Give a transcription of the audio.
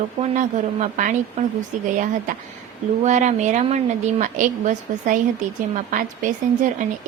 લોકોના ઘરોમાં પાણી પણ ઘૂસી ગયા હતા. લુવારા મેરામણ નદીમાં એક બસ ફસાઈ હતી, જેમાં 5 પેસેન્જર અને